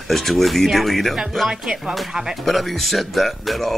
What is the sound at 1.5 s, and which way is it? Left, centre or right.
Speech, right.